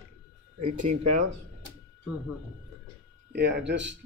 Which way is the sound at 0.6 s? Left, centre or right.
Right.